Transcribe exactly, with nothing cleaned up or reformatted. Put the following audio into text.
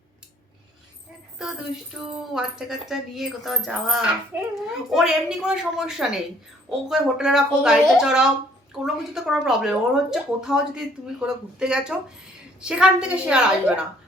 এত দুষ্টু, বাচ্চা কাচ্চা নিয়ে কোথাও যাওয়া। ওর এমনি কোনো সমস্যা নেই, ওকে হোটেলে রাখো, গাড়িতে চড়াও, কোনো কিছুতে কোনো প্রবলেম। ওর হচ্ছে কোথাও যদি তুমি কোথাও ঘুরতে গেছো, সেখান থেকে সে আর আসবে না।